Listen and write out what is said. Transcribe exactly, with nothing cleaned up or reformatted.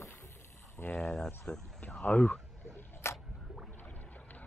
Yeah, that's the go.